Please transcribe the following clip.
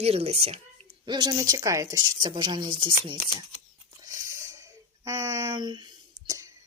Вірилися. Ви вже не чекаєте, що це бажання здійсниться.